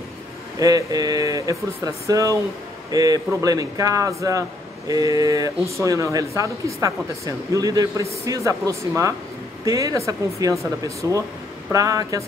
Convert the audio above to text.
É frustração, é problema em casa, é um sonho não realizado, o que está acontecendo? E o líder precisa aproximar, ter essa confiança da pessoa para que essa